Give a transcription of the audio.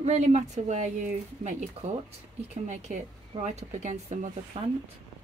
Really matter where you make your cut, you can make it right up against the mother plant.